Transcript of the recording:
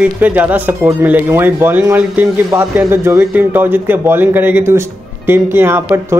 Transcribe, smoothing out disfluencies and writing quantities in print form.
Pitch पे ज़्यादा support मिलेगी। वहीं बॉलिंग वाली टीम की बात करें तो जो भी टीम टॉस जीत के बॉलिंग करेगी तो उस टीम की यहाँ पर थोड़ी